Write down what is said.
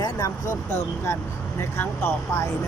นะนำเพิ่มเติมกันในครั้งต่อไปนะ